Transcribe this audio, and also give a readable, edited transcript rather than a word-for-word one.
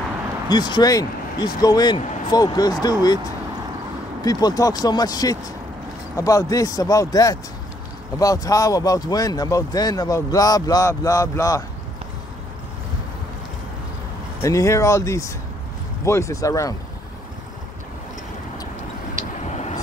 Just train, just go in, focus, do it. People talk so much shit about this, about that, about how, about when, about then, about blah, blah, blah, blah. And you hear all these voices around.